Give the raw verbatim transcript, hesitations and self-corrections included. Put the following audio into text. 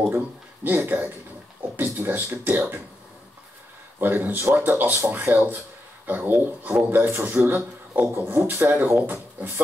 Bodem neerkijken op pittoreske terpen, waarin hun zwarte as van geld haar rol gewoon blijft vervullen, ook al woedt verderop een.